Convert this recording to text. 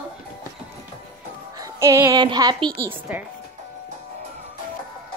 And happy Easter.